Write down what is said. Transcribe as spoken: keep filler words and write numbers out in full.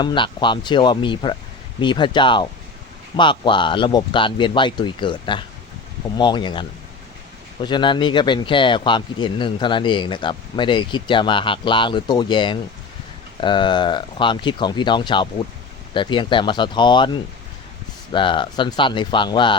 ำหนักความเชื่อว่ามีพระมีพระเจ้า มากกว่าระบบการเวียนว่ายตุยเกิดนะ ผมมองอย่างนั้น เพราะฉะนั้นนี่ก็เป็นแค่ความคิดเห็นหนึ่งเท่านั้นเองนะครับ ไม่ได้คิดจะมาหักล้างหรือโต้แย้ง เอ่อความคิดของพี่น้องชาวพุทธ แต่เพียงแต่มาสะท้อน เออสั้นๆให้ฟังว่า